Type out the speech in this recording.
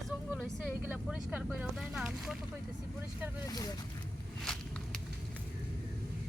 জঙ্গল হইছে, এগুলা পরিষ্কার করেও দেয় না। আমি কত কইতেছি পরিষ্কার করে দিবেন।